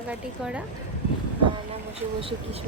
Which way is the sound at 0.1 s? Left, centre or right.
Centre.